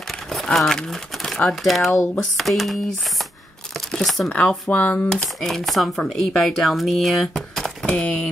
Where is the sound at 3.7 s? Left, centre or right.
Centre.